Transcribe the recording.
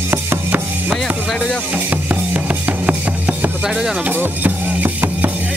भैया तो साइड हो जाओ, तो साइड हो जाओ ना ब्रो।